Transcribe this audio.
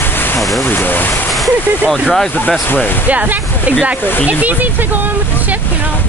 Oh, there we go. Oh, dry is the best way. Yes, exactly. It's easy to go on with the ship, you know.